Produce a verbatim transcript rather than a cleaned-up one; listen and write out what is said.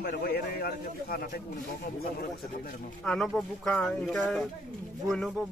Ano bo bukha ingkai buino bo.